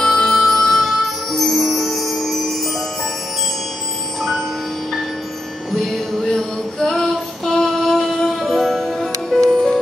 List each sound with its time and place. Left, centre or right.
0.0 s music: centre
4.2 s tubular bells: centre
5.7 s music: centre
6.2 s music: centre